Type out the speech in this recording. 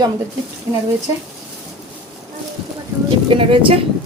আমাদের গিফট কেনা রয়েছে, গিফট কেনা রয়েছে।